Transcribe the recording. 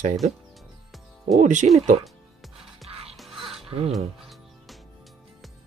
Saya itu. Oh, di sini tuh.